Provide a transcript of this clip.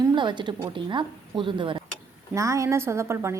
சிம்மில் வச்சுட்டு போட்டிங்கன்னா உதிர்ந்து வரும். நான் என்ன சொதப்பல் பண்ணி.